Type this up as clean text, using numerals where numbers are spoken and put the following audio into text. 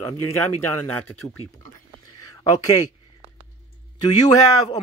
You got me down and knocked to two people. Okay. Do you have a